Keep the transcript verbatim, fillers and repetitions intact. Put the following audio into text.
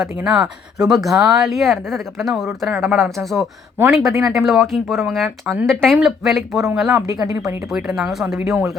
பார்த்தீங்கன்னா ரொம்ப காலியாக இருந்தது. அதுக்கப்புறம் தான் ஒரு ஒருத்தர் நடமாட ஆரம்பிச்சாங்க. ஸோ மார்னிங் பார்த்தீங்கன்னா டைமில் வாக்கிங் போகிறவங்க, அந்த டைமில் வேலைக்கு போகிறவங்கலாம் அப்படியே கண்டினியூ பண்ணிட்டு போயிட்டு இருந்தாங்க. ஸோ அந்த வீடியோ உங்களுக்கு.